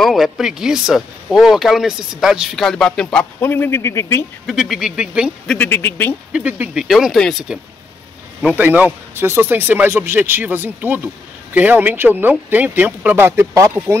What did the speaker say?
É preguiça ou aquela necessidade de ficar ali batendo papo. Eu não tenho esse tempo. Não tem não. As pessoas têm que ser mais objetivas em tudo. Porque realmente eu não tenho tempo para bater papo com